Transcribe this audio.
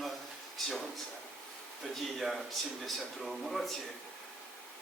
Ксьонза. Тоді я в 72-му році.